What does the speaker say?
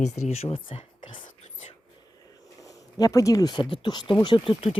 І зріжу оце красоту цю. Я поділюся, тому що тут.